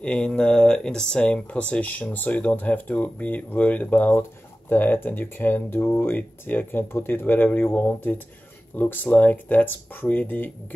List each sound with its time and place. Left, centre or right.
0.0 s speech: centre
4.1 s a sound: left
4.7 s speech: left